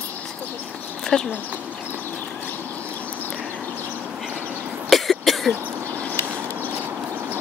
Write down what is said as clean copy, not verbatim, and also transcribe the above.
Faz mal.